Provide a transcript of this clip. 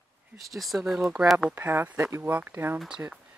Here's just a little gravel path that you walk down to.